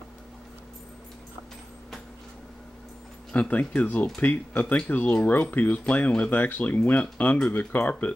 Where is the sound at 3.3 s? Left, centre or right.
Left.